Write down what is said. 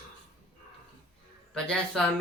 ప్రజాస్వామ్య.